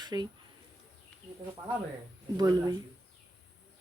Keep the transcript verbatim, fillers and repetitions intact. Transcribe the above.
অবশ্যই বলবে।